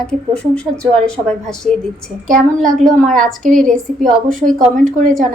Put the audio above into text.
প্রশংসার জোয়ারে সবাই ভাসিয়ে দিচ্ছে। কেমন লাগলো আমার আজকের এই রেসিপি অবশ্যই কমেন্ট করে জানাবেন।